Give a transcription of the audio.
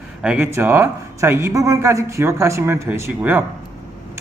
알겠죠? 자, 이 부분까지 기억하시면 되시고요.